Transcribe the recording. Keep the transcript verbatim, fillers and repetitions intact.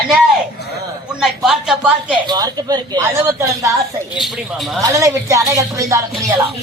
அண்ணே, உன்னை பார்க்க பார்க்க பார்க்க பார்க்க அளவு கடந்த ஆசை. எப்படி மாமா? கடலை விட்டு அலைகள் பிரிந்தாலும் பிரியலாம்.